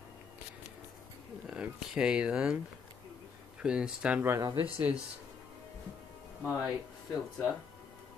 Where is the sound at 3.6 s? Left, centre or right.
Centre.